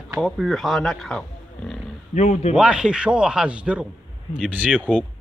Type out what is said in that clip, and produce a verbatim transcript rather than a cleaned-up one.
Хоуп, ҩ-ҳәаанак ҳауп. Уахь ишоу ҳаздыруам. Ибзиақәоуп.